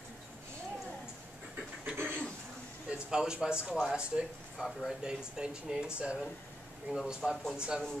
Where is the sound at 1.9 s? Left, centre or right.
Right.